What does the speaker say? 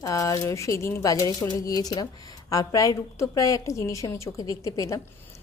আর সেই দিন বাজারে চলে গিয়েছিলাম। আর প্রায় লুপ্তপ্রায় একটা জিনিস আমি চোখে দেখতে পেলাম।